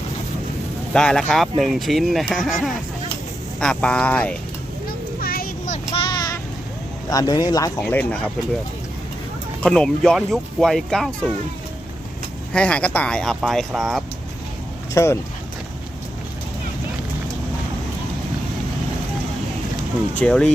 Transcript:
ได้แล้วครับหนึ่งชิ้นนะ อ่ะไป ลูกไฟเหมือนปลา อันนี้ร้านของเล่นนะครับเพื่อนๆ ขนมย้อนยุควัย 90 ให้หางกระต่ายอ่ะไปครับ เชิญ นี่เจลลี่